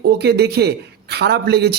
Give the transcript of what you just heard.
ওকে দেখে খারাপ লেগেছে।